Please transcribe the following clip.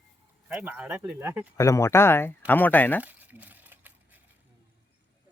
काय अडकलेला आहे. हला मोठा आहे, हा मोठा आहे ना.